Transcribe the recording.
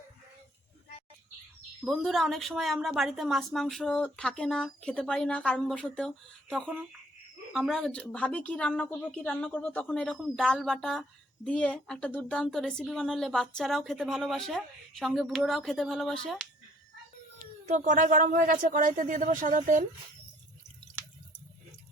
বন্ধুরা, অনেক সময় আমরা বাড়িতে মাছ মাংস থাকে না, খেতে পারি না কারণবশত, তখন আমরা ভাবি কি রান্না করব কি রান্না করব, তখন এরকম ডাল বাটা দিয়ে একটা দুর্দান্ত রেসিপি বানালে বাচ্চারাও খেতে ভালোবাসে, সঙ্গে বুড়োরাও খেতে ভালোবাসে। তো কড়াই গরম হয়ে গেছে, কড়াইতে দিয়ে দেবো সাদা তেল।